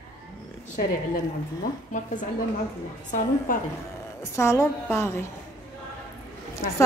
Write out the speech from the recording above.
شارع علال عبد الله، مركز علال عبد الله، صالون باغي. صالون باغي.